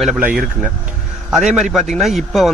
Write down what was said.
அவைலபிளாக இருக்குங்க. அதே மாதிரி பார்த்தீங்கன்னா இப்போ.